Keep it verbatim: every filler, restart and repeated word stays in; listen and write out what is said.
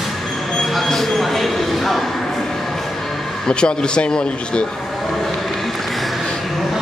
I'm gonna try and do the same run you just did.